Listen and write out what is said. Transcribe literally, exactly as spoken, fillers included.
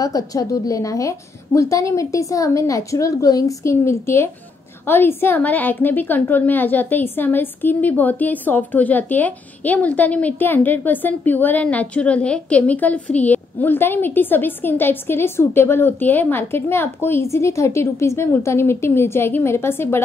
कच्चा दूध लेना है। मुल्तानी मिट्टी से हमें natural glowing skin मिलती है और इससे हमारे एक्ने भी कंट्रोल में आ जाते हैं। इससे हमारी स्किन भी बहुत ही सॉफ्ट हो जाती है। ये मुल्तानी मिट्टी hundred percent pure and natural है, केमिकल फ्री है। मुल्तानी मिट्टी सभी स्किन टाइप्स के लिए सूटेबल होती है। मार्केट में आपको easily thirty rupees में मुल्तानी मिट्टी मिल जाएगी। मेरे पास एक बड़ा।